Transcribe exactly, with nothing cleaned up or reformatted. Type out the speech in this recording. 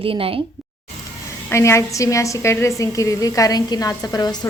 नाही. आणि आजची मी अशी काही ड्रेसिंग केलेली, कारण की ना आजचा प्रवास.